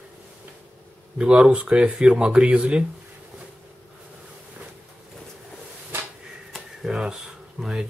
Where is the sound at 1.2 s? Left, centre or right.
Centre.